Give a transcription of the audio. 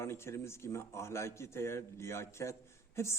Kerim'iz kime ahlaki değer, liyakat, hepsi.